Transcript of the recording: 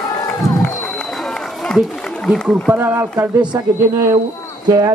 Disculpar a la alcaldesa que tiene que